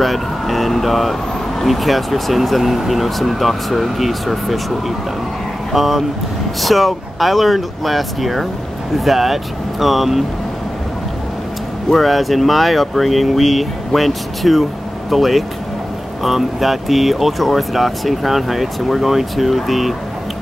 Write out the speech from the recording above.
Red, and you cast your sins, and some ducks or geese or fish will eat them. So I learned last year that whereas in my upbringing we went to the lake, that the ultra-Orthodox in Crown Heights, and we're going to the